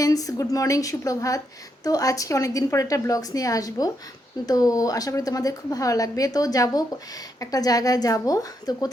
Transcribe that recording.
Friends, good morning, সুপ্রভাত। তো আজকে অনেকদিন পর একটা ব্লগস নিয়ে আসবো, তো আশা করি তোমাদের খুব ভালো লাগবে। তো যাব একটা জায়গায় যাব, তো।